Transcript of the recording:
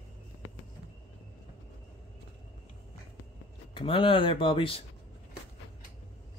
Come on out of there, Bobbies.